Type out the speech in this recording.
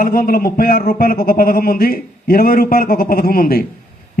436 రూపాయలకు ఒక పథకం ఉంది, 20 రూపాయలకు ఒక పథకం ఉంది.